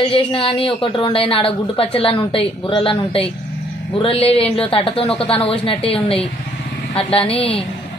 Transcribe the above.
చేసినా కానీ ఒకటి రెండు అయినా ఆడ గుడ్డు పచ్చళ్ళని ఉంటాయి, బుర్రలని ఉంటాయి. బుర్రలు లేవు, ఏం లేవు, తట్టతో ఒకతన పోసినట్టే ఉన్నాయి. అట్లా అని.